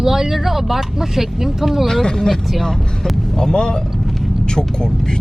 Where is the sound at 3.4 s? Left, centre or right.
Centre.